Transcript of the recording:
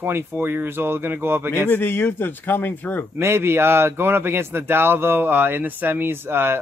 24 years old, going to go up against... Maybe the youth is coming through. Maybe. Going up against Nadal, though, in the semis.